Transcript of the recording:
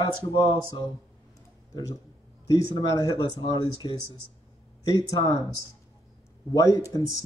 Basketball, so there's a decent amount of hitless in a lot of these cases. 8 times. White and